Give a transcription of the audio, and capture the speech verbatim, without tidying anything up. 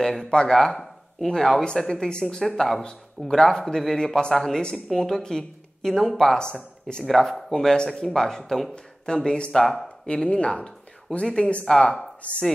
Deve pagar um real e setenta e cinco centavos. O gráfico deveria passar nesse ponto aqui e não passa. Esse gráfico começa aqui embaixo, então também está eliminado. Os itens A, C